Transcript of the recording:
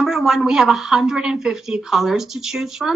Number one, we have 150 colors to choose from.